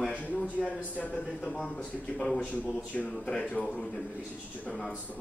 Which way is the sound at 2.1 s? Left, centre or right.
Centre.